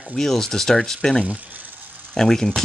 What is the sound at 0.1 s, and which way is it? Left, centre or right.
Speech, centre.